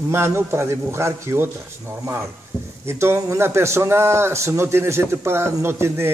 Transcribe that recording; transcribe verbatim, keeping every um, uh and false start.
Mano para dibujar que otras, normal. Entonces, una persona, si no tiene jeito para, no tiene.